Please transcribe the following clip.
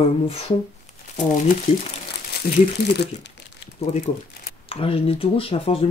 Mon fond en été, j'ai pris des papillons pour décorer. Alors j'ai le nez tout rouge, à force de